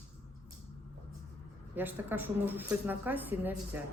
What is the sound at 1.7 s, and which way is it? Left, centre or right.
A woman's voice, centre.